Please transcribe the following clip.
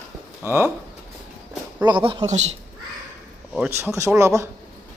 어? 올라가봐, 한 칸씩. 옳지, 한 칸씩 올라가봐.